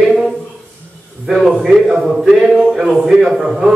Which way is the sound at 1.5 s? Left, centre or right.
Centre.